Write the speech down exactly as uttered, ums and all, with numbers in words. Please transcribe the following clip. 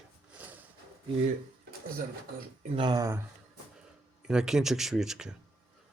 І зараз покажу. І на, і на кінчик свічки.